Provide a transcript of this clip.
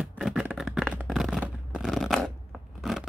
(no speech)